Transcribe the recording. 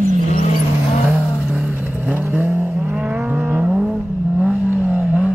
(no speech)